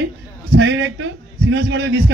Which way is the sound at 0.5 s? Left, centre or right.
Right.